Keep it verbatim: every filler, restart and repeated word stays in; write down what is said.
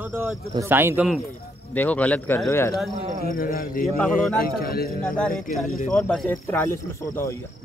तो साईं तुम देखो गलत कर रहे हो यार। तीन हजार दे ये पकड़ो ना, तीन हजार एक चालीस और बस एक तिरालीस में सौदा हो गया।